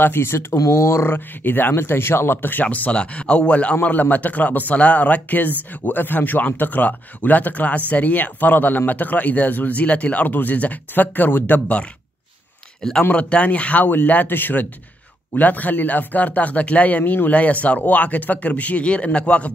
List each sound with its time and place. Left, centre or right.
0.0 s speech: left
2.6 s speech: left
2.9 s speech: left
3.8 s speech: left
10.2 s speech: left
13.1 s speech: left
13.8 s speech: left
17.0 s speech: left
17.3 s speech: left